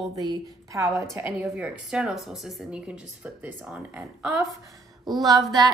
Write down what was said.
The power to any of your external sources, then you can just flip this on and off. Love that.